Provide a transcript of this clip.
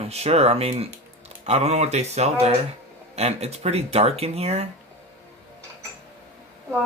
Sure, I mean, I don't know what they sell there. And it's pretty dark in here.